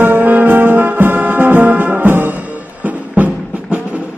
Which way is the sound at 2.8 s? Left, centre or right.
Right.